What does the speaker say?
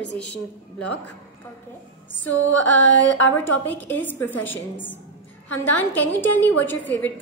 Conversation block. Okay. So our topic is professions. Hamdaan, can you tell me what your favorite